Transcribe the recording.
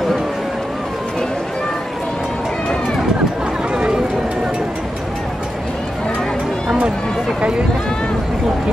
Amor, se cayó.